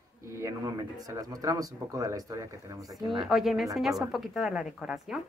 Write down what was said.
Y en un momentito se las mostramos un poco de la historia que tenemos aquí. Sí, oye, ¿me enseñas un poquito de la decoración?